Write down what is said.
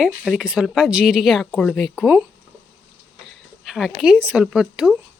ಅದಕ್ಕೆ ಸ್ವಲ್ಪ ಜೀರಿಗೆ ಹಾಕ್ಕೊಳ್ಬೇಕು. ಹಾಕಿ ಸ್ವಲ್ಪ ಹೊತ್ತು.